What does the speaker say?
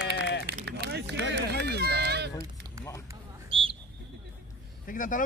関さん頼む。